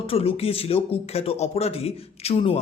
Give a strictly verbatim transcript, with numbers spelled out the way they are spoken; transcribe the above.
লুকিয়েছিল কুখ্যাত অপরাধী চুনো।